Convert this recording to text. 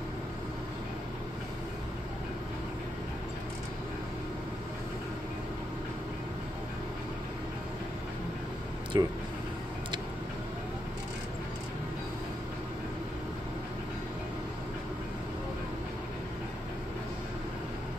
Do it.